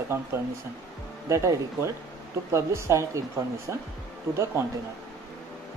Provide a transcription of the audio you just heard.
Account permission that are required to publish site information to the container.